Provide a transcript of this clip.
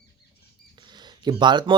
કે ભારતમાં.